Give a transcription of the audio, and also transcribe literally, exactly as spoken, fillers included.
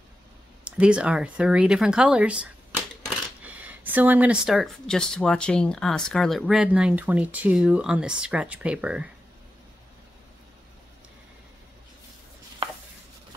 These are three different colors. So I'm gonna start just swatching uh, Scarlet Red nine twenty-two on this scratch paper.